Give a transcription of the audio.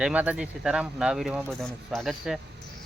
જય માતાજી, સીતારામ. નવા વિડીયોમાં બધાનું સ્વાગત છે.